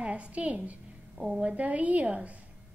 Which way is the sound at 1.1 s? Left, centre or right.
Centre.